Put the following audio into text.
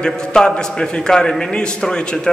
Deputat, despre fiecare ministru, etc.